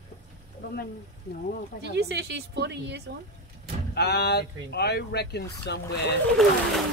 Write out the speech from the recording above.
บ่มัน No. Did you say she's 40 years old? I reckon somewhere.